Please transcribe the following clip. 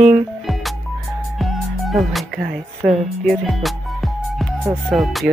Oh my God, it's so beautiful. So, so beautiful.